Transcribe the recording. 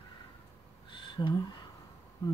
Zo.